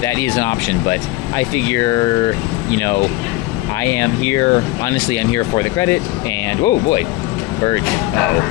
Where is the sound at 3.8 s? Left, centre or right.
Left.